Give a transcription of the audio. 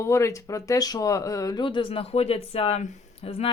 Говорить про те, що люди знаходяться, знаєте,